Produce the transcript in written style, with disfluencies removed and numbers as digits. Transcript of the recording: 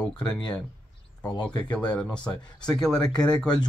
Ucraniano. Ou lá o que é que ele era, não sei. Sei que ele era careca, olhos.